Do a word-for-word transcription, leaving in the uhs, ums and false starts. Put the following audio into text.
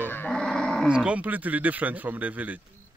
It's completely different from the village.